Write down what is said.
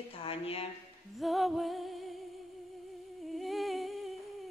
Pytanie. The way.